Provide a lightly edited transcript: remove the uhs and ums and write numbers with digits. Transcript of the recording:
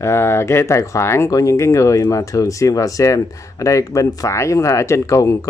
cái tài khoản của những cái người mà thường xuyên vào xem. Ở đây bên phải chúng ta ở trên cùng.